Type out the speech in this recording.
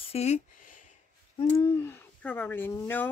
See? Probably no.